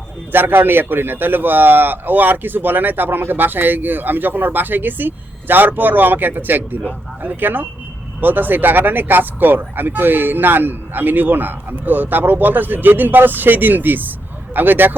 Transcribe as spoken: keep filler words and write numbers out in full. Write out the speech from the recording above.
যার কারণে ইয়া করি না। তাহলে আহ, ও আর কিছু বলে নাই। তারপর আমাকে বাসায় গে- আমি যখন ওর বাসায় গেছি, যাওয়ার পর ও আমাকে একটা চেক দিল। আমি কেন বলতেছে এই টাকাটা নিয়ে কাজ কর। আমি কই না, আমি নিব না। আমি কই- তারপর ও বলতেছে যেদিন পারো সেই দিন দিস. আমি কই দেখো।